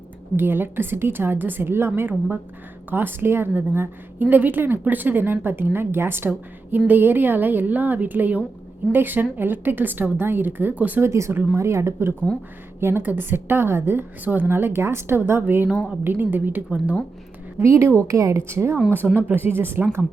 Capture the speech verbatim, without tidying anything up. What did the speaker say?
இங்கே electricity charges எல்லாமே ரொம்ப காஸ்ட்லியாக இருந்ததுங்க. இந்த வீட்டில் எனக்கு பிடிச்சது என்னென்னு பார்த்தீங்கன்னா கேஸ் ஸ்டவ். இந்த ஏரியாவில் எல்லா வீட்லேயும் induction electrical stove தான் இருக்குது. கொசுவத்தி சுருள் மாதிரி அடுப்பு இருக்கும். எனக்கு அது செட் ஆகாது. ஸோ அதனால் கேஸ் ஸ்டவ் தான் வேணும் அப்படின்னு இந்த வீட்டுக்கு வந்தோம். வீடு ஓகே ஆகிடுச்சு. அவங்க சொன்ன ப்ரொசீஜர்ஸ்லாம்.